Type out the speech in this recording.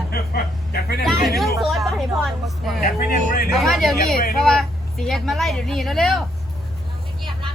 จัดไฟแนนซ์ จ่ายเงินสดมาให้พร จัดไฟแนนซ์เลย เอามาเดี๋ยวนี้เพราะว่าสิเฮ็ดมาไล่เดี๋ยวนี้เร็วๆ